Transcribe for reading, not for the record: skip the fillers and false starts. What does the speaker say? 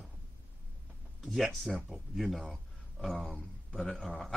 Yet simple, you know. But I